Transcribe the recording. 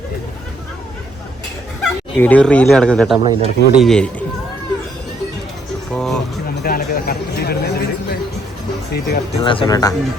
ഇവിടെ ഒരു റീല് നടക്കുന്നുണ്ട് കേട്ടോ. നമ്മൾ അതിന്റെ ഇടയ്ക്ക് കൂടി കയറി. അപ്പോൾ നമുക്ക് സീറ്റ് നല്ല രസമുണ്ട് കേട്ടാ.